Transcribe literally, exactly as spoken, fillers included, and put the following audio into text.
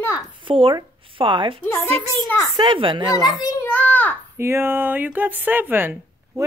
Enough. Four, five, No, that's six, enough. No, seven, Ella. That's enough. Yeah, you got seven.